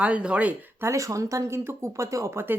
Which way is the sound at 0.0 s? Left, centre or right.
Centre.